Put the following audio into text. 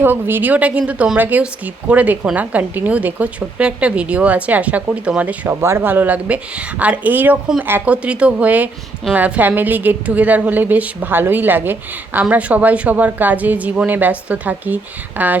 হোক, ভিডিওটা কিন্তু তোমরা কেউ স্কিপ করে দেখো না, কন্টিনিউ দেখো। ছোট্ট একটা ভিডিও আছে, আশা করি তোমাদের সবার ভালো লাগবে। আর এই রকম একত্রিত হয়ে family get together হলে বেশ ভালোই লাগে। আমরা সবাই সবার কাজে জীবনে ব্যস্ত থাকি।